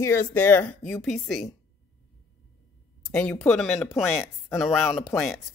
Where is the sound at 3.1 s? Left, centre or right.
Centre.